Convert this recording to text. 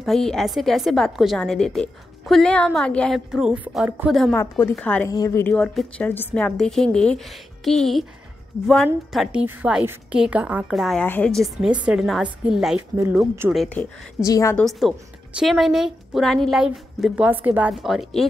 भाई ऐसे कैसे बात को जाने देते। खुलेआम आ गया है प्रूफ और खुद हम आपको दिखा रहे हैं वीडियो और पिक्चर, जिसमें आप देखेंगे कि 135K का आंकड़ा आया है जिसमें सिडनाज की लाइफ में लोग जुड़े थे। जी हाँ दोस्तों, 6 महीने पुरानी life big boss के बाद और एक